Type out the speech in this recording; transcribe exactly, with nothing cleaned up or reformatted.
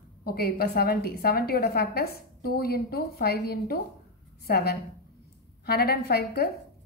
Okay, இப்போ seventy. செவன்ட்டியோட factors two into five into seven. Hundred and ஃபைவ்க்கு.